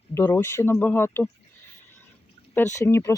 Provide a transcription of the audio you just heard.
Дорожче набагато. Перший мені просто.